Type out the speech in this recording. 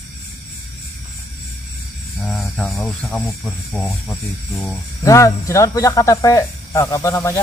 Nah, jangan usah kamu berbohong seperti itu. Enggak, jenengan punya KTP apa namanya?